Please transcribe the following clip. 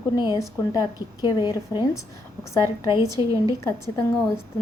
వేసుకుంటే ఆ కిక్కే వేరు ఫ్రెండ్స్. ఒకసారి ట్రై చేయండి, ఖచ్చితంగా వస్తుంది.